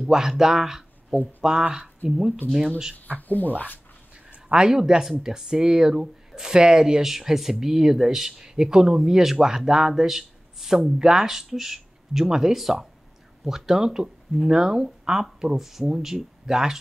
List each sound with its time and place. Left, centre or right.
0.1 s speech: centre
1.6 s speech: centre
3.2 s speech: left
4.5 s speech: centre